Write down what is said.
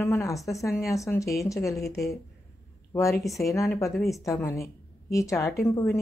మన అస్త్రసన్యాసం చేయించగలిగితే వారికి సేనాని పదవి ఇస్తామని. ఈ చాటింపు విని.